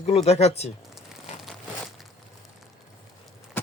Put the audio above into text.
গুলো দেখাচ্ছি।